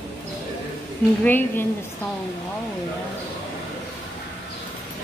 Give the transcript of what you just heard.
Engraved in the stone. Oh, yeah.